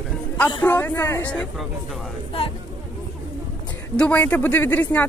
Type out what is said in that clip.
А пробне? Пробне здавали. Думаєте, буде відрізнятися?